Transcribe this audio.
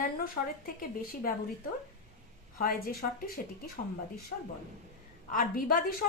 অন্যান্য স্বরের থেকে বেশি ব্যবহৃত হয় যে স্বরটি, সেটিকে সম্বাদী স্বর বলে। আর বিবাদী স্বর।